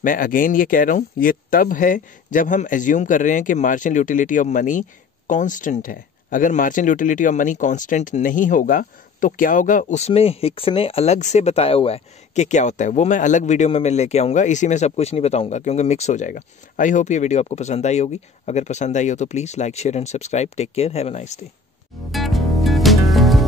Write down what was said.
मैं अगेन ये कह रहा हूँ, ये तब है जब हम एज्यूम कर रहे हैं कि marginal utility of money constant है। अगर marginal utility of money constant नहीं होगा तो क्या होगा, उसमें हिक्स ने अलग से बताया हुआ है कि क्या होता है, वो मैं अलग वीडियो में लेके आऊँगा, इसी में सब कुछ नहीं बताऊंगा क्योंकि मिक्स हो जाएगा। I hope ये वीडियो आपको पसंद आई होगी। अगर पसंद आई हो तो please like, share and subscribe. Take care, have a nice day.